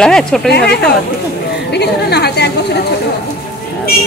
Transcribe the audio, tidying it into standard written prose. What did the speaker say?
হ্যাঁ, ছোটই হবে তো, বেশি ছোট না, হয়তো এক বছরের ছোট হবে।